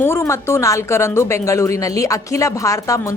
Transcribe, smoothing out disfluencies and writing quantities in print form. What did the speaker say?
3 ಮತ್ತು 4ರಂದು ಬೆಂಗಳೂರಿನಲ್ಲಿ ಅಖಿಲ ಭಾರತ.